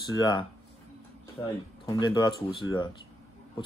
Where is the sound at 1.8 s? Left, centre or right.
Centre.